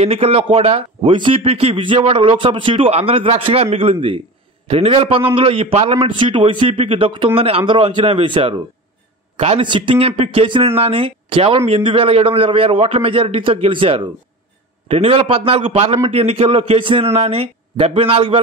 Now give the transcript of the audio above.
ఎన్నికల్లో కూడా వైసీపీకి విజయవాడ లోక్సభ సీటు అందని ద్రాక్షగా మిగిలింది. 2019లో ఈ పార్లమెంట్ సీటు వైసీపీకి దక్కుతుందని అందరూ అంచనా వేశారు. కానీ సిట్టింగ్ ఎంపీ కేశినేని నాని కేవలం 8,726 ఓట్ల మెజారిటీతో గెలిచారు. 2014 పార్లమెంట్ ఎన్నికల్లో కేశినేని నాని 74,000.